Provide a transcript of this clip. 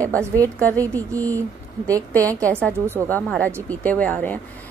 बस वेट कर रही थी कि देखते हैं कैसा जूस होगा। महाराज जी पीते हुए आ रहे हैं।